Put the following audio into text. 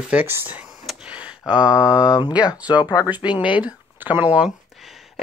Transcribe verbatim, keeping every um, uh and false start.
Fixed. Um, yeah, so progress being made. It's coming along.